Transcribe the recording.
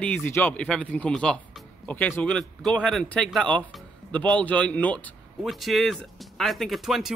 Easy job if everything comes off. Okay, so we're gonna go ahead and take that off, the ball joint nut, which is, I think, a 20.